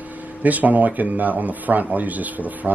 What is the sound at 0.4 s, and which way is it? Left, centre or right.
Speech, right.